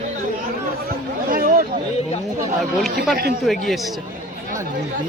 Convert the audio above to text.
Goalkeeper কিন্তু এগিয়ে এসছে।